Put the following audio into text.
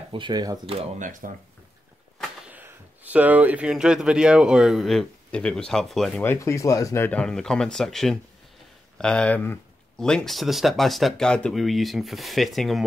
We'll show you how to do that one next time. So if you enjoyed the video, or if it was helpful anyway, please let us know down in the comments section. Links to the step-by-step guide that we were using for fitting and